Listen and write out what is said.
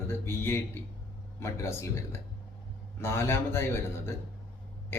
VIT മദ്രാസിൽ വരുന്നത്. നാലാമതായി വരുന്നത്.